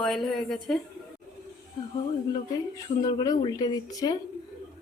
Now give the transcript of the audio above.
Boil হয়ে গেছে, দেখো এগুলোকে সুন্দর করে উল্টে দিচ্ছে।